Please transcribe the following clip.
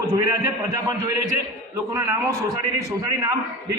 જોઈ રહ્યા છે, પ્રજા પણ જોઈ રહી છે. લોકોના નામો સોસાયટીની સોસાયટી નામ.